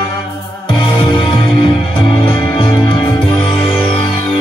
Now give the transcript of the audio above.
(no speech)